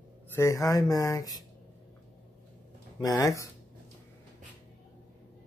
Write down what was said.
Say hi, Max. Max.